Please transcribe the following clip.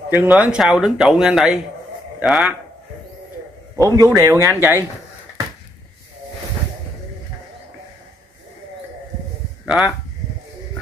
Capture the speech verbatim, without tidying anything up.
Chân lớn sau đứng trụ nha anh chị. Đó. Bốn vú đều nha anh chị. Đó.